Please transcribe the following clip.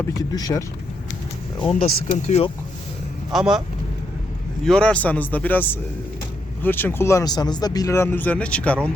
Tabii ki düşer. Onda sıkıntı yok. Ama yorarsanız da biraz hırçın kullanırsanız da 1 liranın üzerine çıkar.